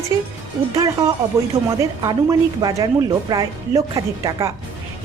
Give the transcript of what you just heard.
উদ্ধার হওয়া অবৈধ মদের আনুমানিক বাজার মূল্য প্রায় লক্ষাধিক টাকা।